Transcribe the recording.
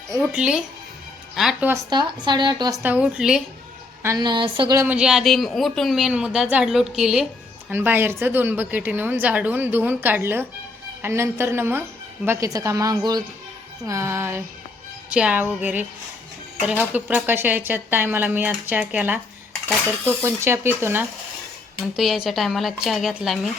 उठली 8 वाजता, 8:30 वाजता उठली आणि सगळं म्हणजे आधी उठून मेन मुद्दा झाडलोट केली आणि बाहेरचं दोन बकेट नेऊन झाडून धुवून काढलं आणि नंतर ना मग बाकीचं काम, आंघोळ, चहा वगैरे. तर ह्या की प्रकाश यायच्या टायमाला मी आज चहा केला, का तर तो पण चहा पितो ना, मग तो यायच्या टायमाला चहा घेतला मी.